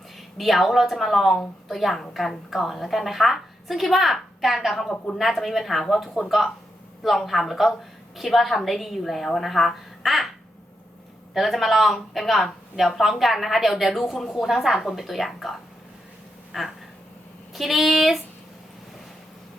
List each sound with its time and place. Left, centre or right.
0.3 s a woman's voice: centre
11.3 s a woman's voice: centre
14.4 s a woman's voice: centre
16.5 s a sound: centre
17.5 s a woman's voice: centre